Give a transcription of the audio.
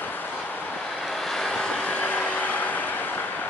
(no speech)